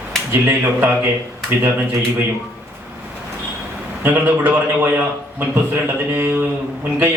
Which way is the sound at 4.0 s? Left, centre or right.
Right.